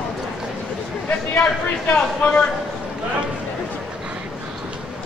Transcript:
50-yard freestyle swimmer.